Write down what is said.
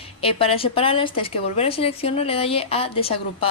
E para separalas tes que volver a seleccionar e dalle a desagrupar.